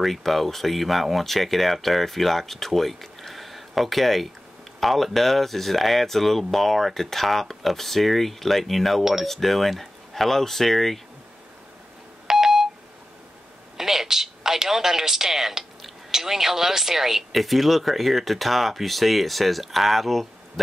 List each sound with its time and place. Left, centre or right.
0.0 s a man's voice: centre
12.3 s telephone dialing: centre
13.7 s a man's voice: centre